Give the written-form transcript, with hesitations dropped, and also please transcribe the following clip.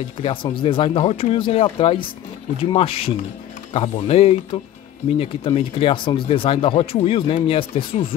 De criação dos designs da Hot Wheels, e ali atrás o de Machine, Carbonator, Mini aqui também de criação dos designs da Hot Wheels, né? MST Suzuki.